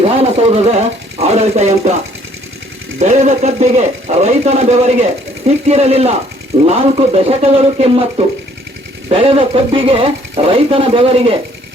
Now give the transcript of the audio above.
ವಿಧಾನಸೌಧದ ಆಡಳಿತ ಯಂತ್ರ. ಬೆಳೆದ ಕಬ್ಬಿಗೆ ರೈತನ ಬೆವರಿಗೆ ಸಿಕ್ಕಿರಲಿಲ್ಲ 4 ದಶಕಗಳು ಕಿಮ್ಮತ್ತು. ಬೆಳೆದ ಕಬ್ಬಿಗೆ ರೈತನ ಬೆವರಿಗೆ.